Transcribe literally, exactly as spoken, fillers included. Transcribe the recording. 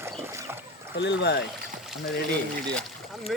খলিল ভাই, আপনি রেডি?